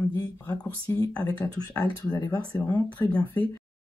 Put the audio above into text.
Raccourci avec la touche Alt, vous allez voir, c'est vraiment très bien fait.